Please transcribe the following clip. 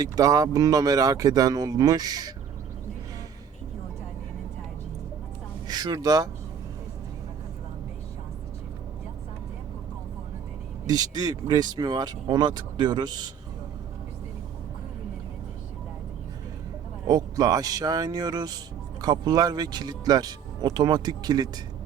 Daha bunu da merak eden olmuş. Şurada dişli resmi var. Ona tıklıyoruz. Okla aşağı iniyoruz. Kapılar ve kilitler. Otomatik kilit.